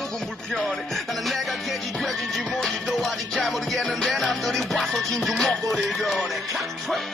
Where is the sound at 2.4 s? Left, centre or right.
Centre.